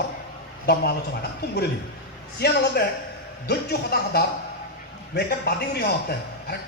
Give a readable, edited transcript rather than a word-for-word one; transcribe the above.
dhormo alochonagan thum guri dim. Siyan olode dojjo hodar hodar, mui ekka badi guri hongotte, arekka